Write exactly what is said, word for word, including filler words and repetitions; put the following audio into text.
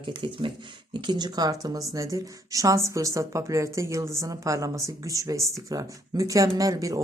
Etmek. İkinci kartımız nedir? Şans, fırsat, popülarite, yıldızının parlaması, güç ve istikrar. Mükemmel bir.